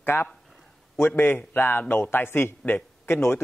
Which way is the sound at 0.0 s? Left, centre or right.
Left.